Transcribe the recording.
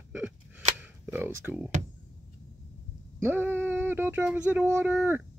That was cool. No, don't drop us in the water.